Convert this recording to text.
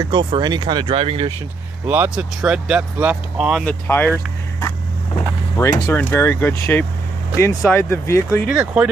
For any kind of driving conditions. Lots of tread depth left on the tires. Brakes are in very good shape. Inside the vehicle, you do get quite a